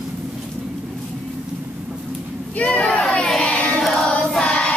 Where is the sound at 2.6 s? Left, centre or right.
Left.